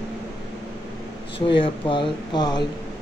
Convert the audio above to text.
Soya Pal.